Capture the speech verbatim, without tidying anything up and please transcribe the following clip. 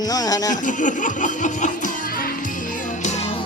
บ้างฮะเนี่ย